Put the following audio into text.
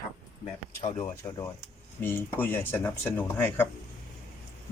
ครับ แบบชาวดอย ชาวดอย มีผู้ใหญ่สนับสนุนให้ครับ